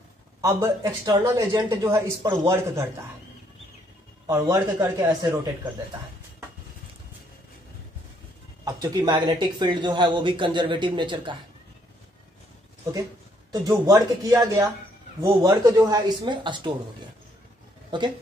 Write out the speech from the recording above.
अब external agent जो है इस पर वर्क करता है और वर्क करके ऐसे रोटेट कर देता है। अब चूंकि मैग्नेटिक फील्ड जो है वो भी कंजर्वेटिव नेचर का है, ओके, तो जो वर्क किया गया वो वर्क जो है इसमें स्टोर हो गया, ओके।